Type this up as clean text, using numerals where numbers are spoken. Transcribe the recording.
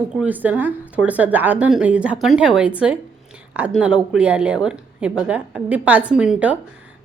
उकळीच ना थोडंसं झाकण ठेवायचं आहे आदनाला उकळी आल्यावर. हे बघा, अगदी 5 मिनटं.